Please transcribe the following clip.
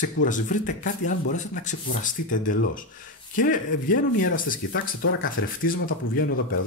Ξεκούραση. Βρείτε κάτι αν μπορέσετε να ξεκουραστείτε εντελώς. Και βγαίνουν οι εραστές. Κοιτάξτε τώρα καθρεφτίσματα που βγαίνουν εδώ πέρα.